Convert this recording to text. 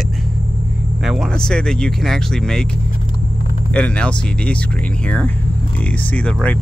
And I want to say that you can actually make it an LCD screen here. You see the right